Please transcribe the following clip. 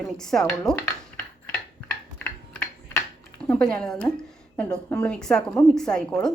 Mix ആവുള്ളൂ. അപ്പോൾ ഞാനതൊന്ന് കണ്ടു, നമ്മൾ മിക്സ് ആക്കുമ്പോൾ മിക്സ് ആയിക്കോളും.